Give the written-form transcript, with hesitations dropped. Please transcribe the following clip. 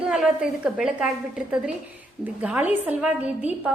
5:45ಕ್ಕೆ ಬೆಳಕಾಗ್ಬಿಟ್ಟಿರ್ತದ್ರಿ. ಗಾಳಿ ಸಲುವಾಗಿ ದೀಪ.